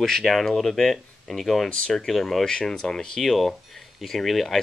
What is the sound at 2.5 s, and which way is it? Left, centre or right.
Speech, centre.